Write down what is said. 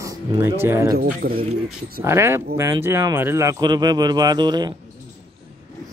नहीं चार। ऑफ कर देंगे। अरे बहन जी, हमारे लाखों रुपए बर्बाद हो रहे हैं।